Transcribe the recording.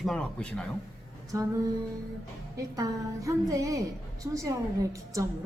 희망을 갖고 계시나요? 저는 일단 현재에 충실하를 기점으로.